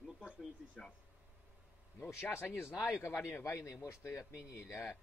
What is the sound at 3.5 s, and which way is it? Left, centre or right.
Speech, left.